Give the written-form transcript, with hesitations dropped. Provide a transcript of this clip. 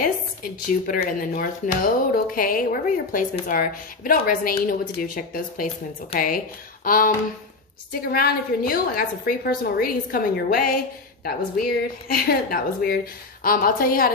Jupiter in the North Node, okay? Wherever your placements are. If it don't resonate, you know what to do. Check those placements, okay? Stick around if you're new. I got some free personal readings coming your way. That was weird. That was weird. I'll tell you how to